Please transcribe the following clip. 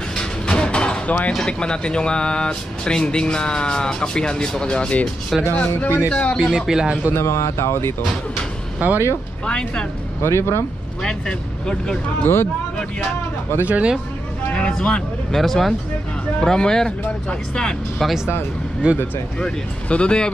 So ngayon titikman natin yung trending na kapihan dito kasi talagang pinipilahan to ng mga tao dito. How are you? Fine, sir. Where are you from? Well, sir. Good, good. Good. Good, yeah. What is your name? Rizwan. Merswan? From where? Pakistan. Pakistan. Good, that's it. Good, yeah. So today I